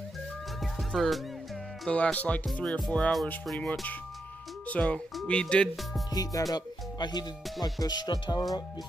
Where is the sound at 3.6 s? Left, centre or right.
Left.